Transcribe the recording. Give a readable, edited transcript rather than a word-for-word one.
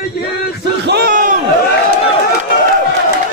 Yıxtıxo.